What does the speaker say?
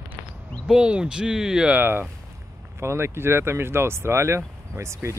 Bom dia! Falando aqui diretamente da Austrália, uma experiência.